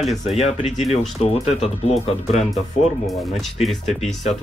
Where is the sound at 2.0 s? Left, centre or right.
Left.